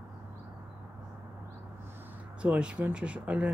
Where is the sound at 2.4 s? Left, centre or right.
Centre.